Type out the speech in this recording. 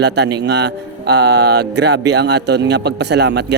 Tani nga grabe ang aton nga pagpasalamat.